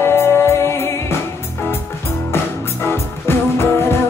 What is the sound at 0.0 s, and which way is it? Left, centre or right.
Music, left.